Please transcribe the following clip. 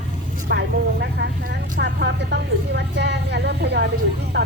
บ่ายโมงนะคะดังนั้นความพร้อมจะต้องอยู่ที่วัดแจ้งเนี่ยเริ่มทยอยไปอยู่ที่ตอน